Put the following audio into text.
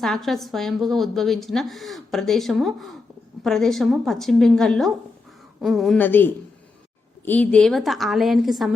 సాక్షాత్ స్వయంభుగా ఉద్భవించిన ప్రదేశము పశ్చిమ బెంగాల్లో ఉన్నది. ఈ దేవత ఆలయానికి.